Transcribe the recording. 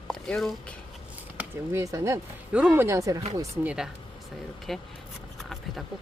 이렇게 이제 위에서는 이런 모양새를 하고 있습니다. 그래서 이렇게 앞에다 꼭.